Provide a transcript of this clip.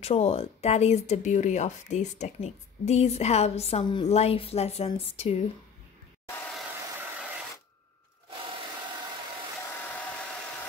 That is the beauty of these techniques. These have some life lessons too.